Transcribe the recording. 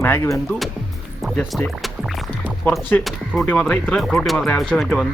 Maggi വെന്തു. Just കുറച്ച് Frooti മാത്രമേ, ഇത്ര ഫ്രൂട്ടി മാത്രമേ ആവശ്യമായിട്ട്.